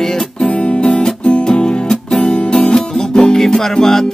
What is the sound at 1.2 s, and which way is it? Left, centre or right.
Music, left.